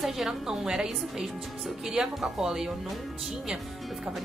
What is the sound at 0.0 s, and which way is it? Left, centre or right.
A woman's voice, centre.